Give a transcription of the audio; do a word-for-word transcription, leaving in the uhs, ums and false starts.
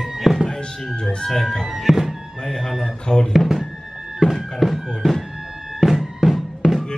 前新城さやか、前花香織、前から氷。